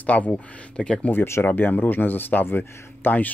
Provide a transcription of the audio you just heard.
Zestawu. Tak jak mówię, przerabiałem różne zestawy, tańsze.